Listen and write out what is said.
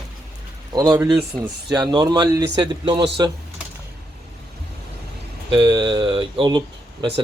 Olabiliyorsunuz. Yani normal lise diploması olup mesela.